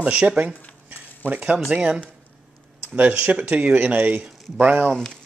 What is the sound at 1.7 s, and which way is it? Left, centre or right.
Speech, centre.